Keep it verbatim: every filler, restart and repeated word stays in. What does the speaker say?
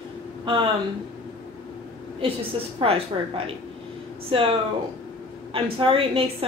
Um, it's just a surprise for everybody. So I'm sorry it makes